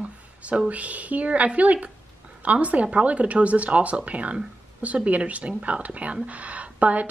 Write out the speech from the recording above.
So here, I feel like, honestly, I probably could have chose this to also pan. This would be an interesting palette to pan. But